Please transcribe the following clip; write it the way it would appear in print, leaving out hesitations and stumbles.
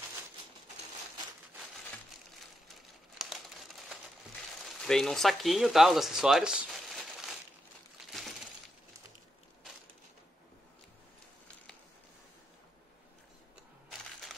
Vem num saquinho, tá? Os acessórios.